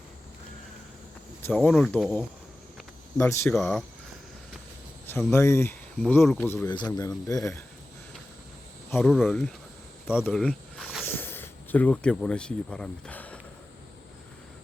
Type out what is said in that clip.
자, 오늘도 날씨가 상당히 무더울 것으로 예상되는데 하루를 다들 즐겁게 보내시기 바랍니다.